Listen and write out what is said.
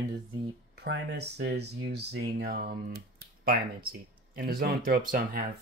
The Primus is using Biomancy. And the Zoanthropes have